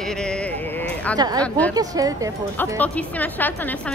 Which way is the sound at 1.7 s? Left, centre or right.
Centre.